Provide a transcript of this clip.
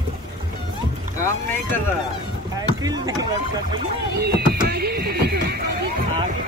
काम नहीं कर रहा है, हैंडल नहीं वर्क कर रही है। आगे।